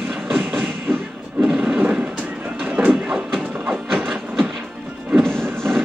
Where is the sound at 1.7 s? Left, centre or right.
Right.